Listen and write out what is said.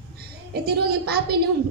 Iti rungin papi nium.